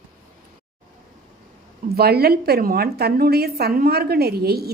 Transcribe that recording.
வள்ளல் பெருமான் தன்னுடைய சன்மார்க்க நெறியை.